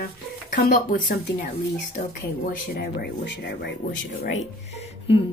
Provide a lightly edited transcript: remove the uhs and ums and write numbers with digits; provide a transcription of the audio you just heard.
Come up with something at least. Okay, what should I write? What should I write? What should I write?